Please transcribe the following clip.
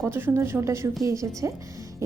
কত সুন্দর ঝোলটা শুকিয়ে এসেছে।